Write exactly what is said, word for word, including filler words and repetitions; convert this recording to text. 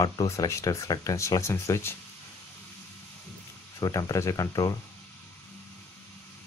Auto selector selection selection switch. So temperature control.